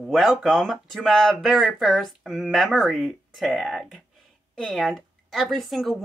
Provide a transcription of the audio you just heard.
Welcome to my very first memory tag. And every single